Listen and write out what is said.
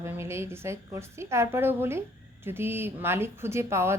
মিলেই ডিসাইড করছি। তারপরেও বলি, যদি মালিক খুঁজে পাওয়া